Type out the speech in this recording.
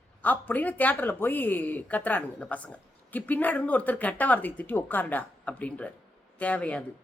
அப்படின்னு தியேட்டர்ல போய் கத்துறானுங்க இந்த பசங்க. பின்னாடி இருந்து ஒருத்தர் கெட்ட வார்த்தைக்கு திட்டி உட்காருடா அப்படின்றாரு. தேவையாது.